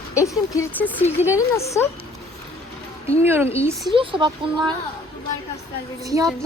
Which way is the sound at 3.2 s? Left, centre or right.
Centre.